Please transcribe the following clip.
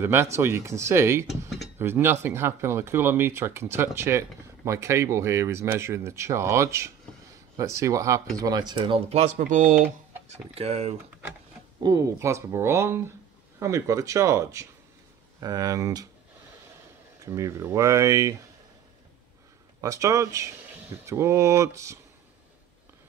The metal, you can see there is nothing happening on the coulometer. I can touch it. My cable here is measuring the charge. Let's see what happens when I turn on the plasma ball. So we go. Ooh, plasma ball on, and we've got a charge. And can move it away. Last charge, move towards.